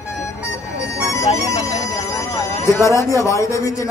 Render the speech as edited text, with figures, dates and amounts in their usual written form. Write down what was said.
جیکاریاں دی آواز دے وچ۔